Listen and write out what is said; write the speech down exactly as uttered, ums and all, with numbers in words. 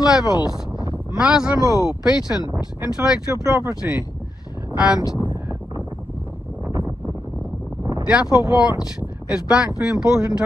Levels, Masimo, patent, intellectual property, and the Apple Watch is back to being important.